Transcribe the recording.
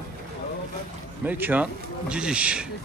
Mekan Ciciş.